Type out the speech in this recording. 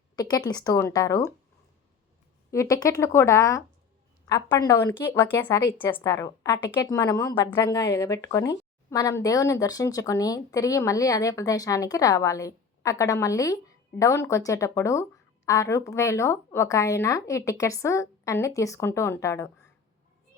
టికెట్లు ఇస్తూ ఉంటారు. ఈ టికెట్లు కూడా అప్ అండ్ డౌన్కి ఒకేసారి ఇచ్చేస్తారు. ఆ టికెట్ మనము భద్రంగా ఎగబెట్టుకొని మనం దేవుని దర్శించుకొని తిరిగి మళ్ళీ అదే ప్రదేశానికి రావాలి. అక్కడ మళ్ళీ డౌన్కి వచ్చేటప్పుడు ఆ రూప్ వేలో ఒక ఆయన ఈ టికెట్స్ అన్నీ తీసుకుంటూ ఉంటాడు.